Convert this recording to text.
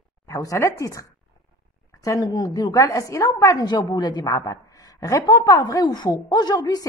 نحوس على ال titre حتى نديرو كاع الأسئلة ومن بعد نجاوبوا ولادي مع بعض. Réponds par vrai ou faux. Aujourd'hui, c'est